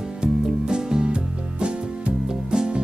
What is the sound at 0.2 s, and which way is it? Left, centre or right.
Music, right.